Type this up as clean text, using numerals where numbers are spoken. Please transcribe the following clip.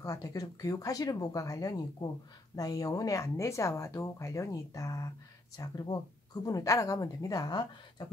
것 같아요. 그래서 교육하시는 분과 관련이 있고 나의 영혼의 안내자와도 관련이 있다. 자, 그리고 그분을 따라가면 됩니다. 자,